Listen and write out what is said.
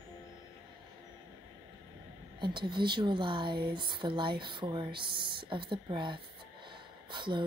And to visualize the life force of the breath flow.